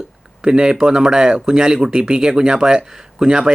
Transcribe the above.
പിന്നെ ഇപ്പോൾ നമ്മുടെ കുഞ്ഞാലിക്കുട്ടി, PK Kunjappa.